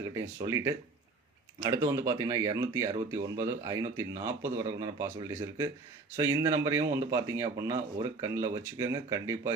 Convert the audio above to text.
கிட்டையும் சொல்லிவிட்டு அடுத்து வந்து பார்த்தீங்கன்னா 269 540 வரதுக்குண்டான பாசிபிலிட்டிஸ் இருக்குது. ஸோ இந்த நம்பரையும் வந்து பார்த்தீங்க அப்படின்னா ஒரு கண்ணில் வச்சுக்கோங்க. கண்டிப்பாக.